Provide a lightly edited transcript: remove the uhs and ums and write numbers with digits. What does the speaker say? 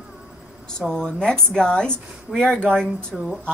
So next guys, we are going to